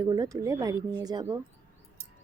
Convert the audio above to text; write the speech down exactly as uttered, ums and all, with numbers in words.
এগুলো তুলে বাড়ি নিয়ে যাব।